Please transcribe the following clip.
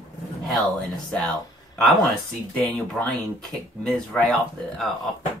Hell in a Cell. I want to see Daniel Bryan kick Miz Ray off the.